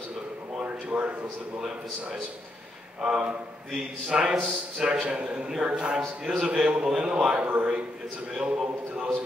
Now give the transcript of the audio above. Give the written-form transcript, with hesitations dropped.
of the one or two articles that we'll emphasize. The science section in the New York Times is available in the library. It's available to those of